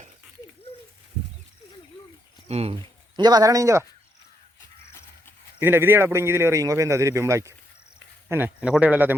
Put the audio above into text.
இங்கே வா சரணி, இங்கே வா. ഇതിന്റെ விதைகளை பிடிங்கி இதில் ஏறிங்க. இந்த திருப்பி முளைக்கு என்ன இந்த கொட்டைகள் எல்லாத்தையும்.